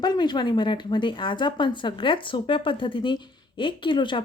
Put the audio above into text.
Simple मेजवानी मराठीमध्ये आज आपण सगळ्यात सोप्या पद्धतीने 1 किलोच्या.